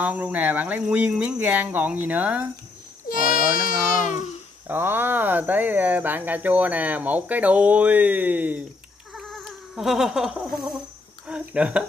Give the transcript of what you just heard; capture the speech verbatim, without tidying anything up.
Ngon luôn nè, bạn lấy nguyên miếng gan còn gì nữa. Trời ơi nó ngon. Đó, tới bạn cà chua nè, một cái đùi. Nữa.